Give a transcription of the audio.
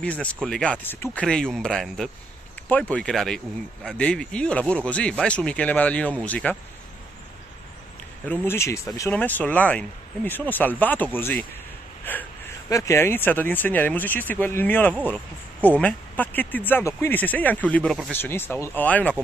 Business collegati. Se tu crei un brand, poi puoi creare un... Io lavoro così, vai su Michele Maraglino Musica, ero un musicista, mi sono messo online e mi sono salvato così, perché ho iniziato ad insegnare ai musicisti il mio lavoro. Come? Pacchettizzando. Quindi se sei anche un libero professionista o hai una